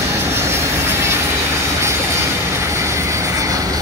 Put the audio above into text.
(no speech)